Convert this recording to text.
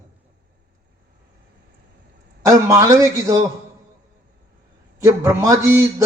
હવે માનવે કીધો કે બ્રહ્માજી.